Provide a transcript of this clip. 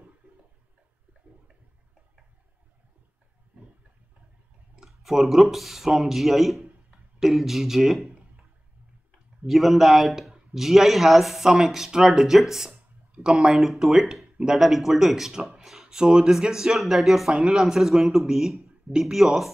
For groups from GI till GJ, given that GI has some extra digits combined to it that are equal to extra. So this gives you that your final answer is going to be dp of.